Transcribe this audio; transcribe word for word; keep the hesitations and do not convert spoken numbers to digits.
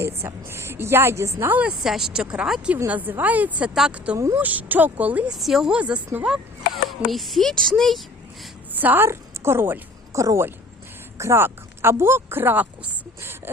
Я дізналася, що Краків називається так тому, що колись його заснував міфічний цар-король, король Крак або Кракус.